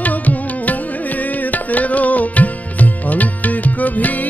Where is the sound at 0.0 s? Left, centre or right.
Left.